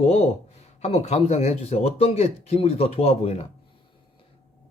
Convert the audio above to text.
한번 감상해 주세요. 어떤 게 기물이 더 좋아 보이나.